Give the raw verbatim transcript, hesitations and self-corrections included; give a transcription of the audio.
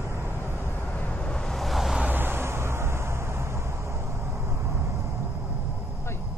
はい。